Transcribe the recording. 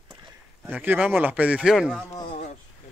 Y aquí vamos, la expedición. Vamos.